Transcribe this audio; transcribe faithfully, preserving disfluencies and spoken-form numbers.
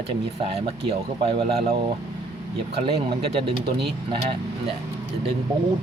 จะมีสายมาเกี่ยวเข้าไปเวลาเราเหยียบคันเร่งมันก็จะดึงตัวนี้นะฮะเนี่ยจะดึงปู๊ด